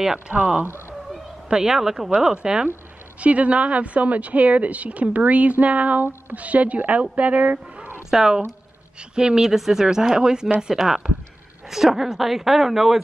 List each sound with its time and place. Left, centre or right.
0.3 s a woman's voice: right
1.5 s a woman's voice: centre
3.2 s speech: right
8.1 s a woman's voice: centre
10.8 s a woman's voice: centre